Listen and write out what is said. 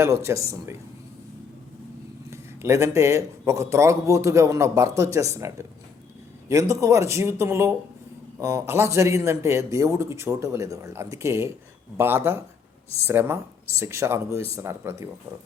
వచ్చేస్తుంది, లేదంటే ఒక త్రాగుబోతుగా ఉన్న భర్త వచ్చేస్తున్నాడు. ఎందుకు వారి జీవితంలో అలా జరిగిందంటే దేవుడికి చోటు ఇవ్వలేదు వాళ్ళు. అందుకే బాధ, శ్రమ, శిక్ష అనుభవిస్తున్నారు ప్రతి ఒక్కరు.